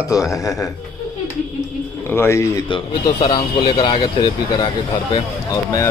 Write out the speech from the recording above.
तो है वही तो। अभी तो सारांश को लेकर आ गए थेरेपी करा के घर पे, और मैं।